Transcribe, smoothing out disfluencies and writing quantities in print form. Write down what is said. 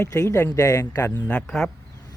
สีแดงๆกันนะครับ